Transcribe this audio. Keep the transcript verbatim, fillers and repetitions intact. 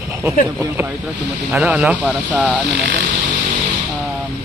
Nandiyan po yung fire truck, dumating po Ano, ano? Para sa ano natin. Um,